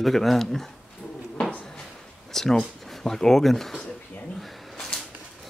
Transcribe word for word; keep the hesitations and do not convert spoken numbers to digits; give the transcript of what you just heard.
Look at that. It's an old, like, organ. Is that a piano?